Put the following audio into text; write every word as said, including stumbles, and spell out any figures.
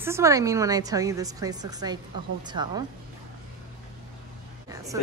This is what I mean when I tell you this place looks like a hotel. Yeah, so.